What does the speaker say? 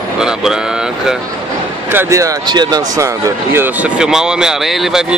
Dona Branca. Cadê a tia dançando? E se eu filmar o Homem-Aranha, ele vai vir.